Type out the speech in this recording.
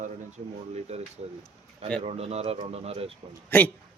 నుంచి 3 లీటర్ ఇస్తుంది, కానీ 2.5 2.5 వేసుకోండి. హై.